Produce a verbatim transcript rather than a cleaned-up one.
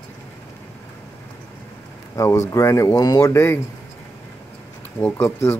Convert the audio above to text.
I was granted one more day. Woke up this